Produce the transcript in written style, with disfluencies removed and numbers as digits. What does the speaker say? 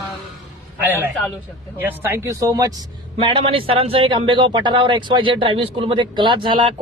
आलेला आहे. चालू शकते, हो. Yes, thank you so much madam. आणि सरांचा एक आंबेगाव पठारावर XYZ driving स्कूलमध्ये क्लास झाला.